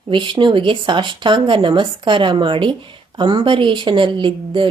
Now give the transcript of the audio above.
ವಿಷ್ಣುವಿಗೆ ಸಾಷ್ಟಾಂಗ ನಮಸ್ಕಾರ ಮಾಡಿ ಅಂಬರೀಷನಲ್ಲಿದ್ದ.